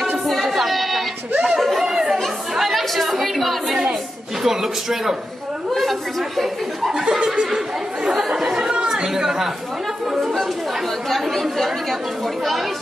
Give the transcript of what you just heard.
I'm actually swear to God, my leg. Keep going, look straight up. It's a minute and a half. Definitely, definitely get 145.